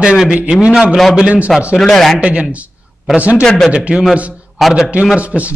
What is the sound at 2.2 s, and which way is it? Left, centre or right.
A man's voice, right.